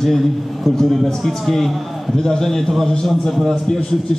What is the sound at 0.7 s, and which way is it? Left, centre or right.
A man's voice, centre.